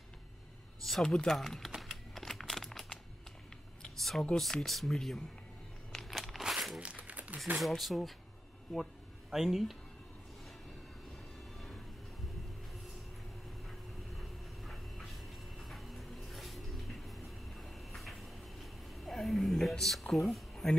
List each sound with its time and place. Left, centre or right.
0.8 s speech: centre
1.8 s typing: centre
3.8 s computer keyboard: centre
4.6 s speech: centre
5.9 s a sound: centre
6.8 s crumpling: right
7.5 s speech: centre
11.5 s vehicle: centre
13.7 s a sound: centre
19.7 s speech: centre